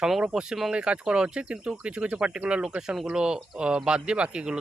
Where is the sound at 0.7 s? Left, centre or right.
Centre.